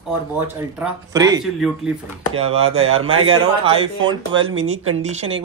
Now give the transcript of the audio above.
और watch ultra free, absolutely free. क्या बात है यार, मैं कह रहा हूँ iPhone 12 mini condition एक।